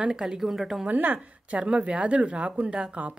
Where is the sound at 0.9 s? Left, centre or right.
Right.